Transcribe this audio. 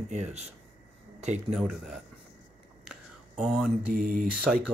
Is. Take note of that. On the cycle.